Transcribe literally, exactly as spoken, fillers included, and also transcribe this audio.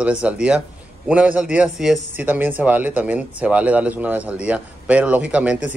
Veces al día. Una vez al día sí es, sí también se vale, también se vale darles una vez al día, pero lógicamente si